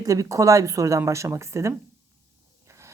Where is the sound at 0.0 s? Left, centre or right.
Right.